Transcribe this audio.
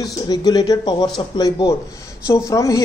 Regulated power supply board. So from here.